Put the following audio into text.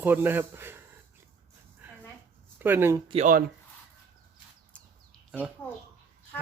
คนนะครับ เห็นไหม ถ้วยหนึ่งกี่ออน 16